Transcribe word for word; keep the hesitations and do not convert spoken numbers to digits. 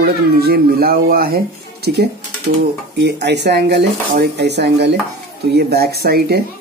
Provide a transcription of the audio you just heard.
Product मुझे मिला हुआ है, ठीक है। तो ये ऐसा एंगल है और एक ऐसा एंगल है, तो ये बैक साइड है।